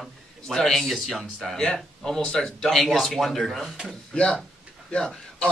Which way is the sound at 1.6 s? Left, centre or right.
Centre.